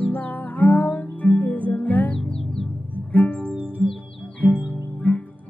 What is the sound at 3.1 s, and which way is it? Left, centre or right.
Music, left.